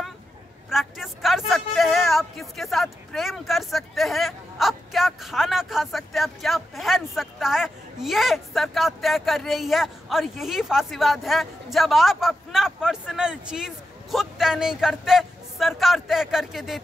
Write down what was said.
Practice कर सकते हैं, आप किसके साथ प्रेम कर सकते हैं, आप क्या खाना खा सकते हैं, आप क्या पहन सकता है, ये सरकार तय कर रही है। और यही फांसीवाद है, जब आप अपना पर्सनल चीज खुद तय नहीं करते, सरकार तय करके देती।